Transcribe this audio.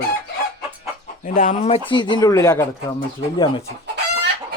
എന്റെ അമ്മച്ചി ഇതിന്റെ ഉള്ളിലാണ് കിടക്കുക. അമ്മച്ചി, വലിയ അമ്മച്ചി.